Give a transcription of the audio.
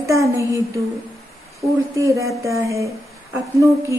नहीं तू, उड़ते रहता है अपनों की।